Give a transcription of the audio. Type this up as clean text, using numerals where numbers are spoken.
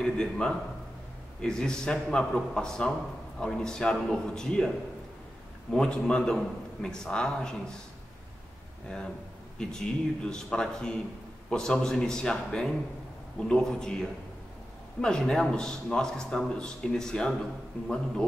Querida irmã, existe sempre uma preocupação ao iniciar um novo dia. Muitos mandam mensagens, pedidos para que possamos iniciar bem o novo dia. Imaginemos nós que estamos iniciando um ano novo.